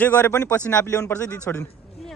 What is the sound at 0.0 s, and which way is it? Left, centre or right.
A man's voice, centre.